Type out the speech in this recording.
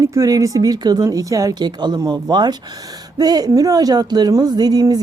Görevlisi bir kadın iki erkek alımı var ve müracaatlarımız dediğimiz